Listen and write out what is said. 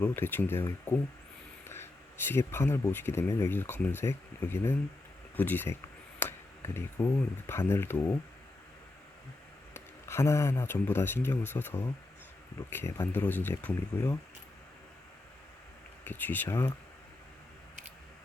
대칭되어 있고, 시계판을 보시게 되면 여기는 검은색, 여기는 무지색, 그리고 바늘도 하나하나 전부 다 신경을 써서 이렇게 만들어진 제품이고요. 이렇게 G샥.